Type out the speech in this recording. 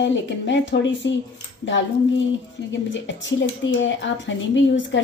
लेकिन मैं थोड़ी सी डालूंगी क्योंकि मुझे अच्छी लगती है। आप हनी भी यूज़ कर।